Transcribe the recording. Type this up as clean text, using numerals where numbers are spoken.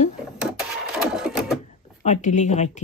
Og det ligger rigtigt.